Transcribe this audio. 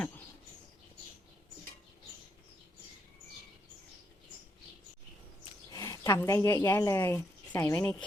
ทำได้เยอะแยะเลย ใส่ไว้ใน